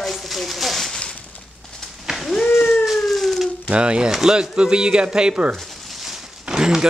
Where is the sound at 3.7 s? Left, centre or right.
Right.